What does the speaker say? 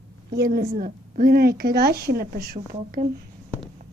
Я не знаю. Ви найкраще, напишу поки.